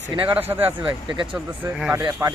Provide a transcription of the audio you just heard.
কেনাকাটার সাথে আছি ভাই, প্যাকেজ চলতেছে, পার্টি।